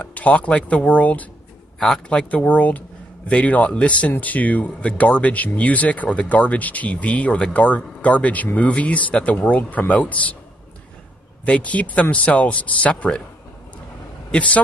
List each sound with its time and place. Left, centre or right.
0.0 s speech: centre
11.4 s speech: centre
14.3 s speech: centre